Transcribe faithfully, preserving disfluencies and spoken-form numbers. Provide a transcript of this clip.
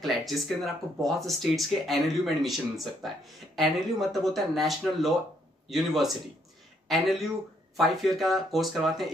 CLAT, जिसके अंदर आपको बहुत से स्टेट्स के एनएलयू में एडमिशन मिल सकता है। एनएलयू मतलब होता है national law university. N L U five year का कोर्स करवाते हैं।